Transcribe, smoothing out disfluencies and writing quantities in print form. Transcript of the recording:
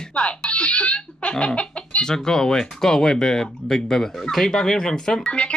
Nej. Nå, nå. Så go away. Go away, big baby. Kan I ikke bare komme hjem klokken 5? Men jeg kan.